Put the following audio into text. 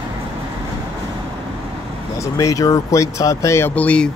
That's a major earthquake, Taipei, I believe.